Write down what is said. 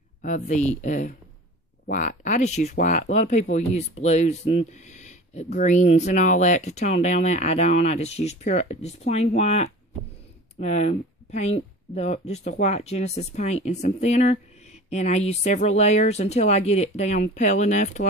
Of the white. I just use white. A lot of people use blues and greens and all that to tone down that. I don't. I just use pure, just plain white paint, just the white Genesis paint and some thinner. And I use several layers until I get it down pale enough till